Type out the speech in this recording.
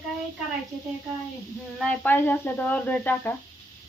काय करायचे ते काय? नाही पाहिजे असल्या तर ऑर्डर टाका.